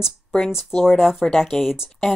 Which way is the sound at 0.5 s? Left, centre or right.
Centre.